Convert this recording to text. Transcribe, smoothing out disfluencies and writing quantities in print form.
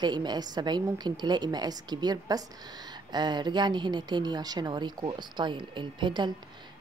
تلاقي مقاس 70، ممكن تلاقي مقاس كبير بس. رجعنا هنا تاني عشان اوريكم style البدل.